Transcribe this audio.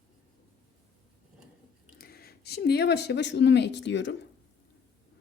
Şimdi yavaş yavaş unumu ekliyorum.